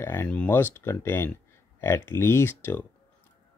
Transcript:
And must contain at least.